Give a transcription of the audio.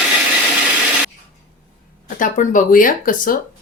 आता आपण बघूया कसं.